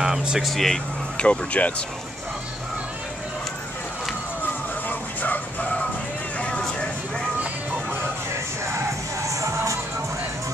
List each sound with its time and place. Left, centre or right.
0.0 s speech: centre
0.4 s speech: centre
1.1 s speech: left
4.8 s music: left
6.6 s vehicle: centre
9.3 s music: right